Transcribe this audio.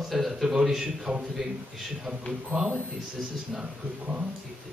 Said a devotee should cultivate, he should have good qualities. This is not a good quality.